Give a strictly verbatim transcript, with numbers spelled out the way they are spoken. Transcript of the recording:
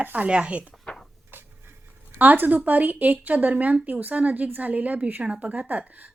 आल्या आहेत. आज दुपारी एकच्या दरम्यान तिवसा नजीक झालेल्या भीषण अपघातात.